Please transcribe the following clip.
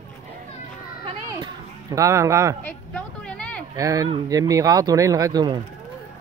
Nqa mas, nqa mas. Mi nqa ob tug ne, ib leeg nqa ib tug mus.